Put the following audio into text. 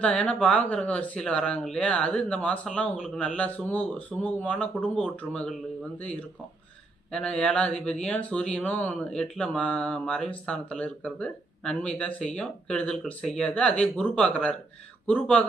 ஏன்னா பாவகிரக வரிசையில் வராங்க இல்லையா, அது இந்த மாதம்லாம் உங்களுக்கு நல்லா சுமூகமான குடும்ப ஒற்றுமைகள் வந்து இருக்கும். ஏன்னா ஏழாம் அதிபதியும் சூரியனும் 8ல் மறைவு ஸ்தானத்தில் இருக்கிறது நன்மை தான் செய்யும், கெடுதல்கள் செய்யாது. அதே குரு பார்க்குறாரு. குரு பார்க்குற.